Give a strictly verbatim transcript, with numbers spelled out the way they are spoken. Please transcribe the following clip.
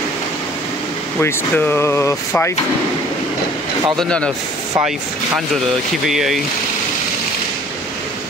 With the five thousand five hundred K V A.